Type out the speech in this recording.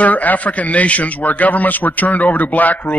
African nations where governments were turned over to black rule.